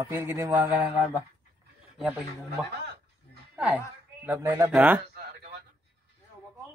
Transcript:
Feel gini mo ang kanang ba? Iya pagigugma. Ay, love na love. Ha?